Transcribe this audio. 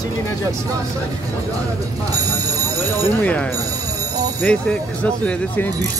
Silineceksin. Bu mu yani? Neyse, kısa sürede seni düştü.